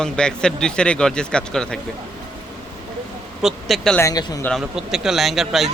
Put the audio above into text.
এবং back side দুই সাইডে গর্জিয়াস কাজ করা থাকবে। প্রত্যেকটা লেহেঙ্গা সুন্দর। আমরা প্রত্যেকটা লেহেঙ্গার প্রাইস।